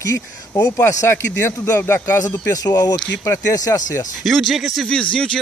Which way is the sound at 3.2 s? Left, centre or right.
Left.